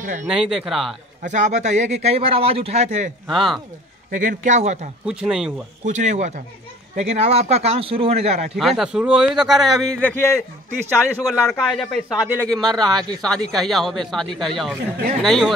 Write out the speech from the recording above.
नहीं देख रहा है। अच्छा, आप बताइए कि कई बार आवाज उठाए थे? हाँ। लेकिन क्या हुआ था? कुछ नहीं हुआ। कुछ नहीं हुआ था, लेकिन अब आपका काम शुरू होने जा रहा है, ठीक है? हाँ, तो शुरू हो ही तो करें। अभी देखिए 30-40 गो लड़का है जब शादी लगी मर रहा है कि शादी कहिया होबे, शादी कहिया होबे, नहीं हो।